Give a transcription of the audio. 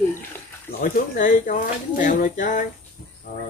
Lội xuống đi cho dính mèo rồi chơi.